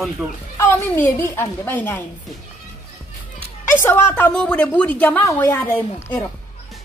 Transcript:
On to. Awa min mi heɓi ande ɓay na en fe. Aïcha wata moɓude buuɗi jama on o yaada e mum Europe.